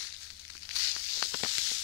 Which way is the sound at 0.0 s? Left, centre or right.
Left.